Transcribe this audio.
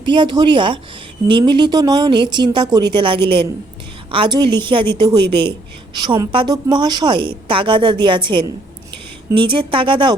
চিপিয়া ধরিয়া নিমীলিত নয়নে চিন্তা করিতে লাগিলেন, আজই লিখিয়া দিতে হইবে, সম্পাদক মহাশয় তাগাদা দিয়াছেন। নিজের তাগাদাও।